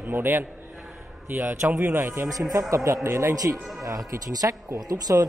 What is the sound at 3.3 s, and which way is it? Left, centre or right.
Speech, right.